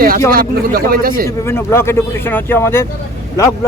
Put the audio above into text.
অনেকগুলো ডকুমেন্টস আছে? বিভিন্ন ব্লকে ডেপুটেশন হচ্ছে আমাদের ব্লক।